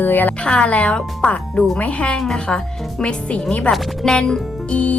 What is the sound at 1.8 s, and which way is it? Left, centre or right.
Speech, left.